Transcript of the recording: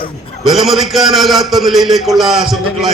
വിലമതിക്കാനാകാത്ത നിലയിലേക്കുള്ള സ്വത്തുക്കളായി.